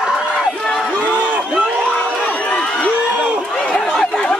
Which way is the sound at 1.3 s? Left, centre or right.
Right.